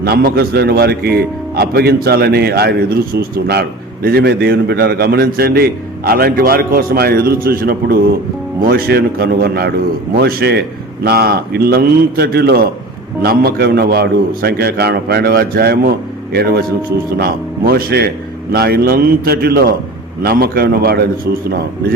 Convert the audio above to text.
నమ్మకస్తులైన వారికి అప్పగించాలని ఆయన ఎదురు చూస్తున్నాడు. నిజమే దేవుని బిడ్డలారా, గమనించండి. అలాంటి వారి కోసం ఆయన ఎదురు చూసినప్పుడు మోషేను కనుగొన్నాడు. మోషే నా ఇల్లంతటిలో నమ్మకమైన వాడు. సంఖ్యాకాండం 12వ అధ్యాయము 7వ వచనం చూస్తున్నాం. మోషే నా ఇల్లంతటిలో నమ్మకమైన వాడని చూస్తున్నాం.